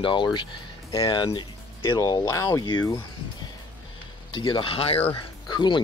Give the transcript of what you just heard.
And it'll allow you to get a higher cooling